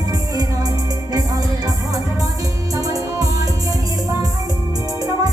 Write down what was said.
หน่อยเล่นอ่อนละพอจะลอยตะวันอ่อนก็รีบไป ตะวัน